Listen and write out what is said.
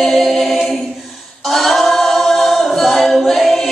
I'll fly away.